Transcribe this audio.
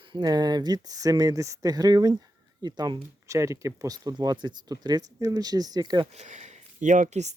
Від 70 гривень. І там черіки по 120-130, дивлячись, яка якість.